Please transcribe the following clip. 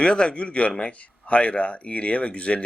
Rüyada gül görmek hayra, iyiliğe ve güzelliğe.